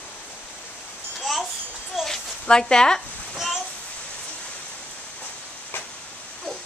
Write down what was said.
Like that?